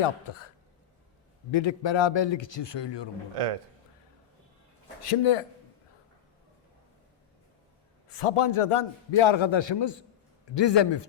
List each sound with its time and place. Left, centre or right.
0.0 s a man's voice: left
3.3 s a man's voice: right
5.2 s a man's voice: left
8.2 s a man's voice: left